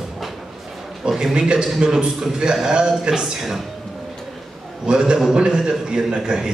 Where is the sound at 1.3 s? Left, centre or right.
Centre.